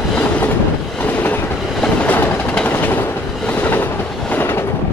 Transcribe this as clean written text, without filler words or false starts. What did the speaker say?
(no speech)